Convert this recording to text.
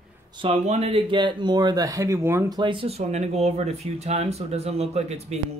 So I wanted to get more of the heavy worn places, so I'm going to go over it a few times so it doesn't look like it's being